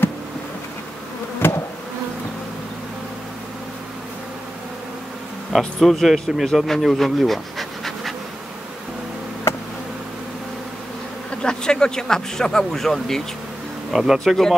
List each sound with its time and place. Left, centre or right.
1.4 s bee: left
5.5 s speech: centre
11.4 s speech: centre